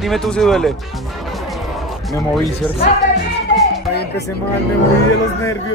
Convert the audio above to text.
Dime tú si duele. Me moví, ¿cierto? Ahí empecé mal, me moví de los nervios.